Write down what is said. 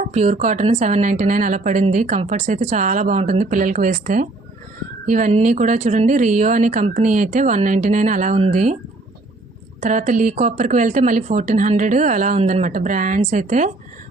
Pure cotton 799 అలా పడింది. Comforts అయితే చాలా బాగుంటుంది పిల్లలకి వేస్తే. ఇవన్నీ కూడా చూడండి, రియో అనే కంపెనీ అయితే 199 అలా ఉంది. తర్వాత లీ కాపర్కి వెళ్తే మళ్ళీ 1400 అలా ఉందన్నమాట. బ్రాండ్స్ అయితే.